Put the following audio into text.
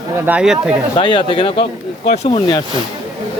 ডাহিয়ার থেকে। দাইয়া থেকে না? কয়শো মন নিয়ে আসছেন?